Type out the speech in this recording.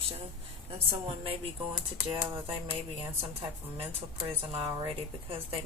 And someone may be going to jail, or they may be in some type of mental prison already because they